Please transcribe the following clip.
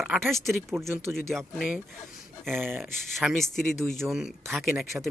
28 তারিখ পর্যন্ত যদি আপনি স্বামী স্ত্রী দুইজন থাকেন একসাথে।